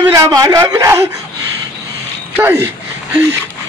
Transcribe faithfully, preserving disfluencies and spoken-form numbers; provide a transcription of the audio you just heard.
Mina ma lo mina. Kai.